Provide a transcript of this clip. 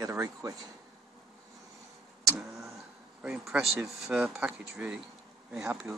Very quick. Very impressive package, really. Very happy.